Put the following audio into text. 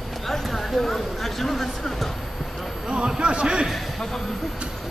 Tamam arkadaş geç.